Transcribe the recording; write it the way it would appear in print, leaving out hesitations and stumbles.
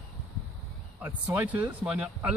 Als zweites meine